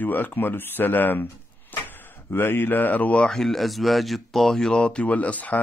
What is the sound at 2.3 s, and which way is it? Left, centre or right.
Speech, left.